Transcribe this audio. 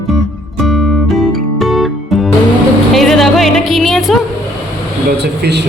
এই যে দেখো, এটা কি নিয়েছো? এটা হচ্ছে ফিশ।